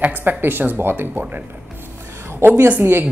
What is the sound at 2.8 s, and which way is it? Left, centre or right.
Speech, right.